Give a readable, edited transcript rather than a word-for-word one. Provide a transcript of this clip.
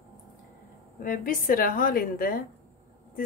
Ve bir sıra halinde.